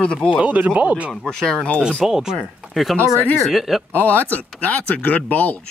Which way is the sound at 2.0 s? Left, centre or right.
Centre.